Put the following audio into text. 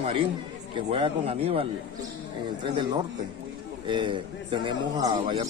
Marín, que juega con Aníbal en el Tren del Norte. Tenemos a Vallarta.